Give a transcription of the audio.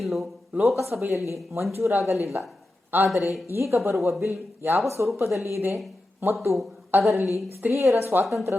Bill ಲೋಕಸಭೆಯಲ್ಲಿ ಮಂಜೂರಾಗಲಿಲ್ಲ. ಆದರೆ ಈಗ ಬರುವ ಬಿಲ್ ಯಾವ ಸ್ವರೂಪದಲ್ಲಿ ಇದೆ ಮತ್ತು ಅದರಲ್ಲಿ ಸ್ತ್ರೀಯರ ಸ್ವಾತಂತ್ರ್ಯ.